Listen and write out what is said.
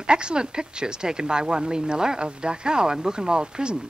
Excellent pictures taken by one Lee Miller of Dachau and Buchenwald prisons.